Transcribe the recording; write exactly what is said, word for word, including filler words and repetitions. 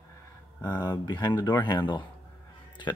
uh, behind the door handle. It's got